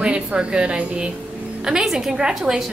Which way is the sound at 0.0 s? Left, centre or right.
Centre.